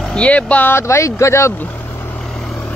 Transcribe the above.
ये बात भाई गजब।